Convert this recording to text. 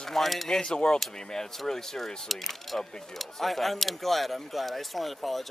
It means the world to me, man. It's really seriously a big deal. So I'm glad. I'm glad. I just wanted to apologize.